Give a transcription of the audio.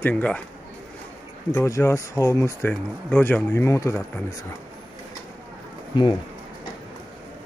件がロジャースホームステイのロジャーの妹だったんですが、もう。